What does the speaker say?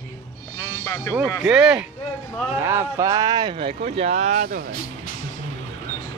Não bateu o quê? Rapaz, velho, cuidado, velho.